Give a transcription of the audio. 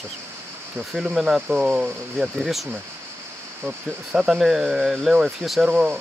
Και οφείλουμε να το διατηρήσουμε. Θα ήταν, λέω, ευχής έργο.